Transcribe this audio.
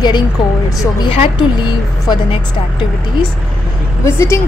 Getting cold, so we had to leave for the next activities. Visiting